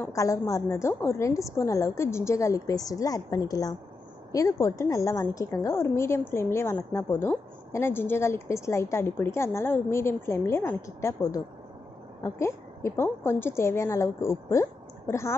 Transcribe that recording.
Colour மாறினதும் ஒரு 2 spoon அளவுக்கு ginger garlic paste இதில் ஆட் பண்ணிக்கலாம். இது போட்டு நல்லா வணக்கிக்கோங்க. ஒரு மீடியம் ஃப்ளேம்லேயே வணக்கினா போதும். ஏன்னா ginger garlic paste லைட்டாக அடிப்பிடிக்கும், அதனால ஒரு மீடியம் ஃப்ளேம்லேயே வணக்கிக்கிட்டால் போதும். ஓகே, இப்போது கொஞ்சம் தேவையான அளவுக்கு உப்பு, ஒரு ஹாஃப்